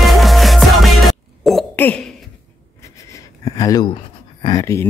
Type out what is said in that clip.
Tell me Oke. Halo, hari ini.